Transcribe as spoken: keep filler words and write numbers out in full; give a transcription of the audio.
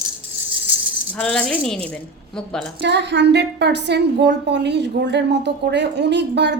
ভালো লাগলে নিয়ে নেবেন মুখবালা। এটা hundred percent gold polish, গোল্ডের মতো করে অনেকবার।